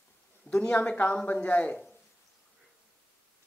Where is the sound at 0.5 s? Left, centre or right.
Centre.